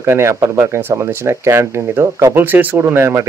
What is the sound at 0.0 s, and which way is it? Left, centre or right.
Speech, right.